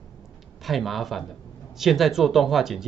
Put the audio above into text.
太麻烦了。现在做动画剪接。